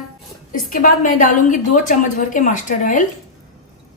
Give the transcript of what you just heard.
इसके बाद मैं डालूंगी 2 चम्मच भर के मस्टर्ड ऑयल।